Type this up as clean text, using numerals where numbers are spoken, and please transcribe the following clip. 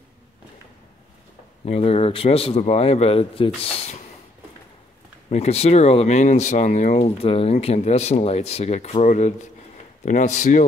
You know, they're expensive to buy, but it's, when you consider all the maintenance on the old incandescent lights, they get corroded. They're not sealed.